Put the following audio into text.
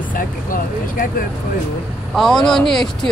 A ono nije htio.